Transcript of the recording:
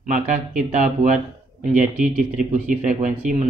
Maka kita buat menjadi distribusi frekuensi.